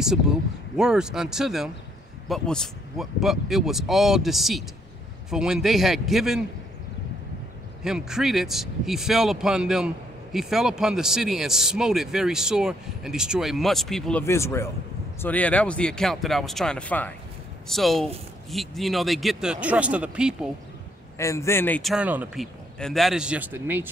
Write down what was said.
Peaceable words unto them, but it was all deceit. For when they had given him credence, he fell upon them. He fell upon the city and smote it very sore and destroyed much people of Israel. So yeah, that was the account that I was trying to find. So they get the trust of the people and then they turn on the people. And that is just the nature.